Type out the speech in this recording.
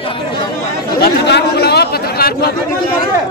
पत्रकार को बुलाओ, पत्रकार को।